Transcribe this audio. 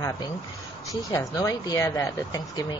Having. She has no idea that the Thanksgiving.